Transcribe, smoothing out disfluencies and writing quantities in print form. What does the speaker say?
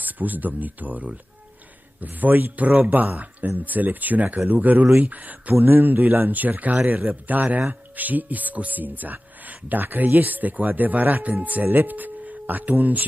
Spus domnitorul. Voi proba înțelepciunea călugărului, punându-i la încercare răbdarea și iscusința. Dacă este cu adevărat înțelept, atunci